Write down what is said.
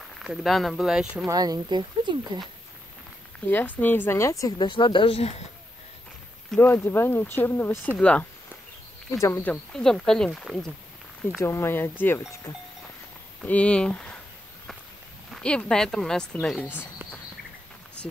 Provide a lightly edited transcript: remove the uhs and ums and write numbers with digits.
Когда она была еще маленькая и худенькая, я с ней в занятиях дошла даже до одевания учебного седла. Идем, идем, идем, Калинка, идем. Идем, моя девочка. И на этом мы остановились.